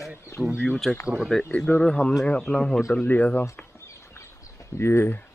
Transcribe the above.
तो view check करवाते हैं। इधर हमने अपना होटल लिया था, ये।